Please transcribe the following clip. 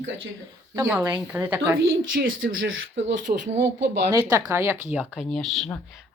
Та маленька, не така. То він чистив вже ж пилосос, мов побачив. Не така, як я, звісно.